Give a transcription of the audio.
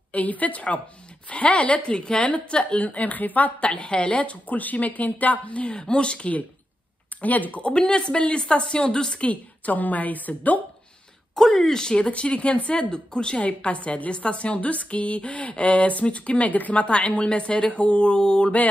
يفتحوا في حالة اللي كانت الانخفاض تاع الحالات وكل شيء ما كاين تا مشكل يا ديك. وبالنسبة les stations de ski تا هما يسدوا كل شيء، داكشي اللي كان ساد كلشي هيبقى ساد. les stations de ski سميتو كما قلت المطاعم والمسارح والبير.